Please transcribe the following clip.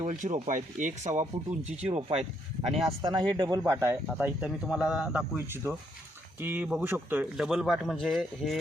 लेवलची रोपं आहेत, 1-1.25 फूट उंचीची रोपं आहेत आणि असताना हे डबल बाट आहे. आता इथं मी तुम्हाला दाखवू इच्छितो की बघू शकतोय, डबल बाट म्हणजे हे.